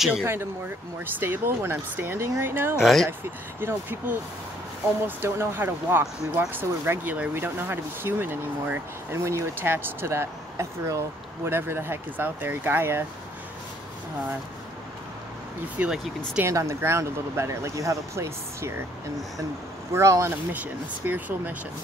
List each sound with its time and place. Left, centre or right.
0.2 s speech: right
2.8 s speech: centre
3.6 s speech: right
15.8 s speech: centre
16.4 s speech: right
19.9 s speech: right
21.0 s speech: right